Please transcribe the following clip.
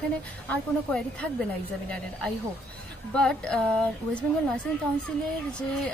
এখানে আর কোনো কোয়ারি থাকবে না এক্সামিনারের, I hope. But West Bengal nursing কাউন্সিলের যে